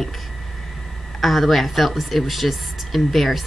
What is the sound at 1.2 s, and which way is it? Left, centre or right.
Speech, centre.